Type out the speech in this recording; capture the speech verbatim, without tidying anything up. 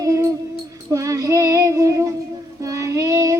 Waheguru Waheguru.